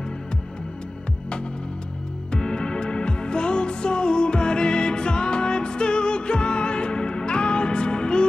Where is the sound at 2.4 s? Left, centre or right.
Left.